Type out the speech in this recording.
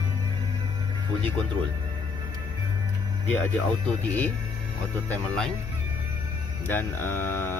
Fully control. Dia ada auto TA, auto time align dan.